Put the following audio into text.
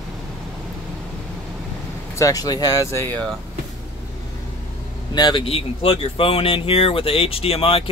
This actually has a you can plug your phone in here with a HDMI